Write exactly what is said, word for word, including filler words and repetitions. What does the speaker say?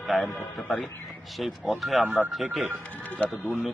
কায়েম করতে পারি, সেই পথে আমরা থেকে যাতে দুর্নীতি।